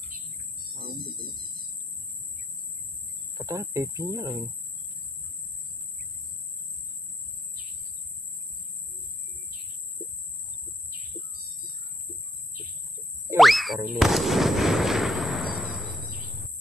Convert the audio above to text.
Padahal babynya loh ini. Yuk, cari lihat.